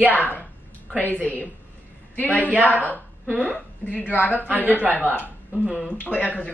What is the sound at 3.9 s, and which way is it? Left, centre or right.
A woman's voice, left.